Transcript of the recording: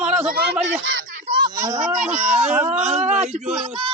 મારા છોકરા મરી ગયા.